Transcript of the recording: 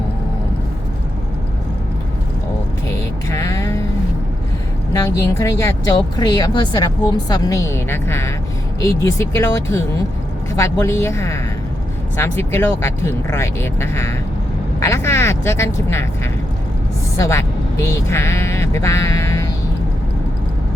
โอเคค่ะ น้องหญิงขออนุญาตจบคลิปอำเภอเสลภูมิสำนีนะคะ อีก20กิโลถึงธวัชบุรีค่ะ 30 กิโลก็ถึง101นะคะ ไปละค่ะ เจอกันคลิปหน้าค่ะ สวัสดีค่ะ บ๊ายบาย